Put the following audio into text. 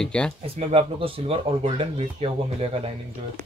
ठीक है। इसमें भी आप लोग को सिल्वर और गोल्डन वीव किया हुआ मिलेगा लाइनिंग जो है।